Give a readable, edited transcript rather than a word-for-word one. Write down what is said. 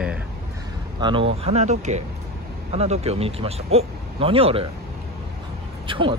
花時計を見に来ました。お、何あれ、ちょっと待っ